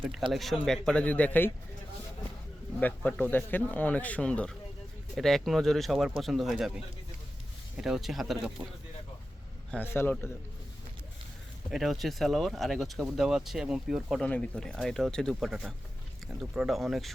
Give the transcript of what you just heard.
Collection. ব্যাকপাটা যদি দেখাই, ব্যাকপার্টটাও দেখেন অনেক সুন্দর। এটা এক নজরে সবার পছন্দ হয়ে যাবে। এটা হচ্ছে হাতার কাপড়। হ্যাঁ, স্যালোয়ারটা, এটা হচ্ছে সালোয়ার, আর এক গজ কাপড় দেওয়া আছে এবং পিওর কটনের ভিতরে। আর এটা হচ্ছে দুপাট্টাটা, দুপাট্টাটা অনেক।